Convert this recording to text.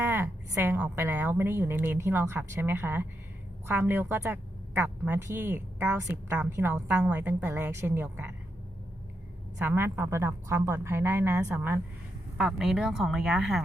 แซงออกไปแล้วไม่ได้อยู่ในเลนที่เราขับใช่ไหมคะ ความเร็วก็จะกลับมาที่ 90 ตามที่เราตั้งไว้ตั้งแต่แรกเช่นเดียวกัน สามารถปรับระดับความปลอดภัยได้นะ สามารถปรับในเรื่องของระยะห่าง